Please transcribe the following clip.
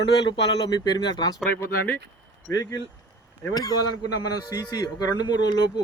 2000 రూపాయలలో మీ పేరు మీద ట్రాన్స్ఫర్ అయిపోతుందండి. వెహికల్ ఎవరికి కావాలనుకున్నా మనం సీసీ ఒక 2-3 రోజుల లోపు.